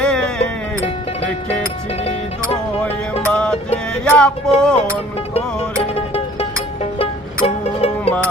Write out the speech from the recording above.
রেখেছি হৃদয় মাঝে আপন করে। তোমার।